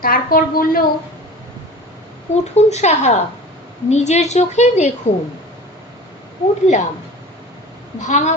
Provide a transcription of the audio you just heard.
তারপর বলল, উঠুন সাহা, নিজের চোখেই দেখুন। উঠলাম। ভাঙা।